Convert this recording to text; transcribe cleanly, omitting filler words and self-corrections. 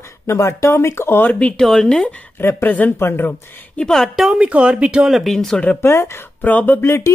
நம்ம atomic ஆர்பிட்டால்னு represent பண்றோம். இப்போ அட்டாமிக் ஆர்பிட்டால் அப்படின்னு சொல்றப்ப ப்ராபபிலிட்டி.